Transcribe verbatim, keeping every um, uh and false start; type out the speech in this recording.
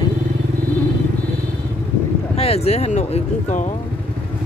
Hay ở dưới Hà Nội cũng có.